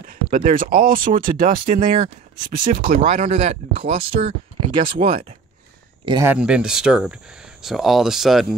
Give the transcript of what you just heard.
But there's all sorts of dust in there, specifically right under that cluster. And guess what? It hadn't been disturbed. So all of a sudden,